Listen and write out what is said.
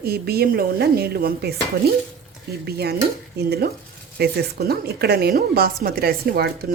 ఈ బియ్యంలో ఉన్న నీళ్లు వంపేసుకొని ఈ బియ్యాన్ని ఇందులో వేసేసుకుందాం. ఇక్కడ నేను బాస్మతి రైస్ని వాడుతున్నాను.